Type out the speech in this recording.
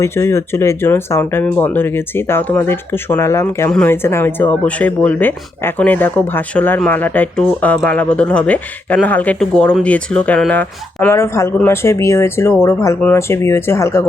হইচই হচ্ছিলো, এর জন্য সাউন্ডটা আমি বন্ধ রেখেছি। তাও তোমাদের একটু শোনালাম কেমন হয়েছে না হয়েছে অবশ্যই বলবে। এখন এই দেখো ভাসলার মালাটা একটু মালা বদল হবে, কেননা হালকা একটু গরম দিয়েছিল, কেননা আমারও ফাল্গুন মাসে বিয়ে হয়েছিল, ওরও ফাল্গুন মাসে বিয়ে হয়েছে, হালকা।